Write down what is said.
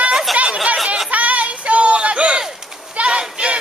第2回戦、最初はグー、じゃんけん。